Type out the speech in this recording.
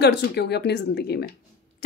कर चुके होगे अपनी जिंदगी में।